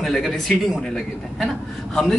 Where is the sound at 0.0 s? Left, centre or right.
Centre.